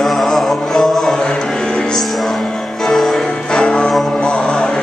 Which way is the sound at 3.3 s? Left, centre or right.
Centre.